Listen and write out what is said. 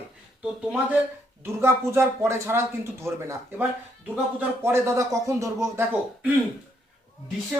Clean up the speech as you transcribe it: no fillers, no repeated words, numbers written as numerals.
তো তোমাদের দুর্গাপূজার পরে ছাড়া কিন্তু ধরবে না। এবার দুর্গাপূজার পরে দাদা কখন ধরবো? দেখো, ডিসেম্বর।